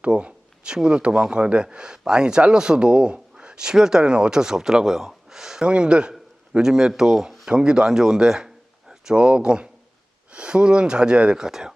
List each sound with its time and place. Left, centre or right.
0.0 s speech: right; by 5.6 s centre
5.6 s speech: right